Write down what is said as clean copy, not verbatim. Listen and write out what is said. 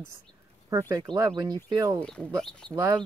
perfect love. When you feel love